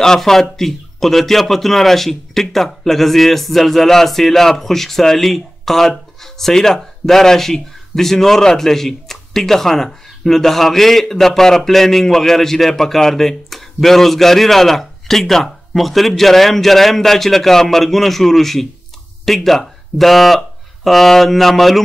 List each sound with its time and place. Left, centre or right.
0.2 s a man's voice: centre